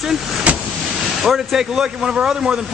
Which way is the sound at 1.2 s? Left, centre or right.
Centre.